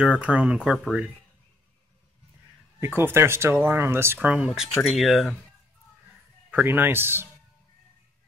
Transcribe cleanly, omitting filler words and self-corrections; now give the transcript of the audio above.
Durachrome Incorporated. Be cool if they're still around. This chrome looks pretty nice.